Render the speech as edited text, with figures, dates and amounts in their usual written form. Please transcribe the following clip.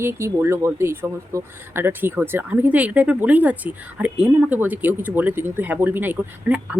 কী বললো বলতো, এই সমস্ত এটা ঠিক হচ্ছে। আমি কিন্তু এই টাইপের বলেই যাচ্ছি। আর এম আমাকে বলছে কেউ কিছু বললে তুই কিন্তু হ্যাঁ বলবি না, এই মানে।